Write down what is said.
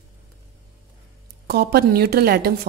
Copper neutral atom.